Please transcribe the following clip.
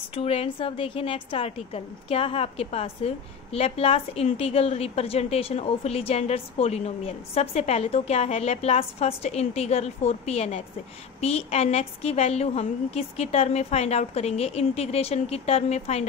Students अब देखिए next article क्या है आपके पास, Laplace integral representation of Legendre's polynomial. सबसे पहले तो क्या है, Laplace first integral for P n x। P n x की वैल्यू हम किसकी टर्म में फाइंड आउट करेंगे, इंटीग्रेशन की टर्म में फाइंड।